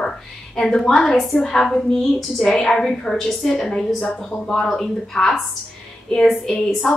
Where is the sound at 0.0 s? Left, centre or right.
Centre.